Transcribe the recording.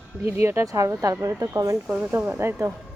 ভিডিওটা ছাড়বো, তারপরে তো কমেন্ট করবে তোমরা, তাই তো?